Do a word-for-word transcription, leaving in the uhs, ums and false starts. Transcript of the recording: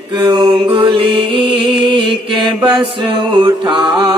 उंगली के बस उठा।